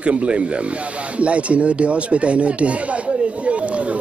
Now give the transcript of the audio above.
Can blame them. Light no dey, hospital no dey.